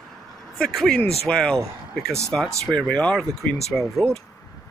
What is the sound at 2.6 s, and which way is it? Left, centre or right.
Speech, centre.